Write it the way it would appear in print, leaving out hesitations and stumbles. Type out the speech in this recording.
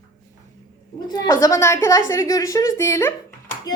O zaman arkadaşlara görüşürüz diyelim.